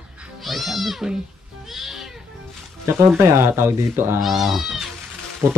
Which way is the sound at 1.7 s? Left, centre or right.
Centre.